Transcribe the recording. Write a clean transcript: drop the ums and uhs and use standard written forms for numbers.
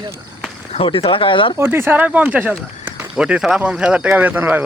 ওটি ছাড়া কয় হাজার? ওটি ছাড়াই 50,000। ওটি ছাড়া 50,000 টাকা বেতন পাইবো।